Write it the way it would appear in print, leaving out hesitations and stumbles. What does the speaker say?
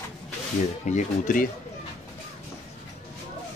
ये देखें, ये कबूतरी है।